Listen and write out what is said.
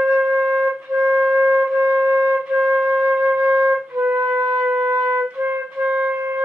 (no speech)